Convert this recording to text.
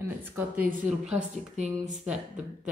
And it's got these little plastic things that